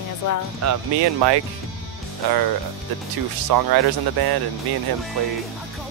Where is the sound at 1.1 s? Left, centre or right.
Right.